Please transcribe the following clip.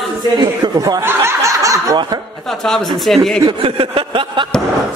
What? What? I thought Todd was in San Diego.